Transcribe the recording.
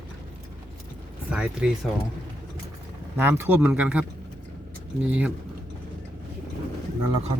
สายตรี2น้ำท่วมเหมือนกันครับ นี่ครับ แล้วเราเข้า